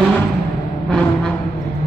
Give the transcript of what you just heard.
(no speech)